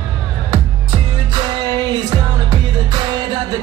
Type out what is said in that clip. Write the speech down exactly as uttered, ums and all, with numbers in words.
Today is gonna be the day that the